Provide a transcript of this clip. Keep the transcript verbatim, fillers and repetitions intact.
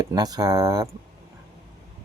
นะครับ